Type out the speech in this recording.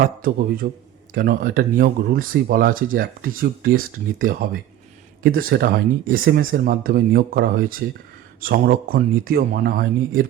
মারাত্মক অভিযোগ। কেন এটা নিয়োগ রুলসেই বলা আছে যে অ্যাপটিটিউড টেস্ট নিতে হবে, কিন্তু সেটা হয়নি। SMS-এর মাধ্যমে নিয়োগ করা হয়েছে, সংরক্ষণ নীতিও মানা হয়নি। এর